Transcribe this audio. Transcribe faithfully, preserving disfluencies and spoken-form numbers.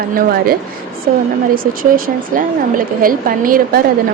பண்ணுவார். ஸோ அந்த மாதிரி சுச்சுவேஷன்ஸில் நம்மளுக்கு ஹெல்ப் பண்ணியிருப்பார். அது.